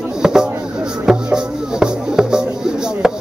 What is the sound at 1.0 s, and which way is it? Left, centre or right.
Music, centre.